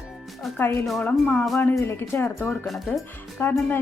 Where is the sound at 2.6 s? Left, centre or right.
Centre.